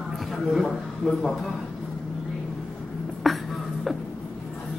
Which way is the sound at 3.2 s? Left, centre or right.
Centre.